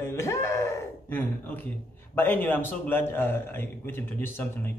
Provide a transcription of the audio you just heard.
Okay. But anyway, I'm so glad I got introduced to something like